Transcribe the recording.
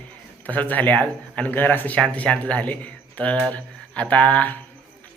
तसंच झाले आज आणि घर असं शांत शांत झाले. तर आता.